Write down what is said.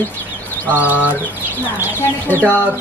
আর এটা।